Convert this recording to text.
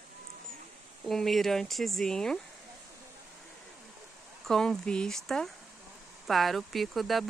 Um mirantezinho com vista para o Pico da